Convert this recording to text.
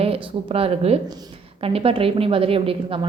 சூப்பராக இருக்குது. கண்டிப்பாக ட்ரை பண்ணி பார்த்துட்டு எப்படி இருக்குன்னு கமெண்ட்.